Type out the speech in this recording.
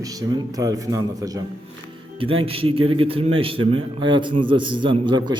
İşlemin tarifini anlatacağım. Giden kişiyi geri getirme işlemi hayatınızda sizden uzaklaş.